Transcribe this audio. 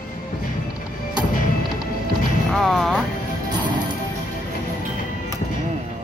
Aw.